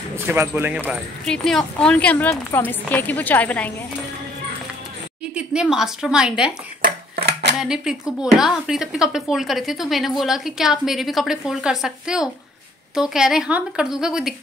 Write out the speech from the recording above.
उसके बाद बोलेंगे बाय। प्रीत ने on camera promise किया कि वो चाय बनाएंगे। प्रीत इतने मास्टरमाइंड है। मैंने प्रीत को बोला, प्रीत अपने कपड़े फोल्ड कर रहे थे तो मैंने बोला कि क्या आप मेरे भी कपड़े फोल्ड कर सकते हो, तो कह रहे हैं हाँ मैं कर दूंगा, कोई दिक्कत।